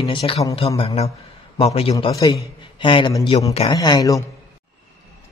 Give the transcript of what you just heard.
Nó sẽ không thơm bằng đâu. Một là dùng tỏi phi, hai là mình dùng cả hai luôn.